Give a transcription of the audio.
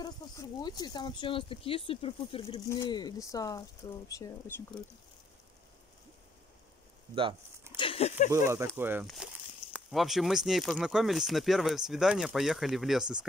Выросла в Сургуте, и там вообще у нас такие супер-пупер грибные леса, что вообще очень круто. Да, было такое. В общем, мы с ней познакомились на первое свидание, поехали в лес искать.